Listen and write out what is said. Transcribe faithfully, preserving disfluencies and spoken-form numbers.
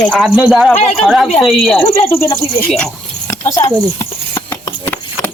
આજનો દાડો આપણો ખરાબ થઈ યાર. તું બે, તું બે, તું બે. પસાર.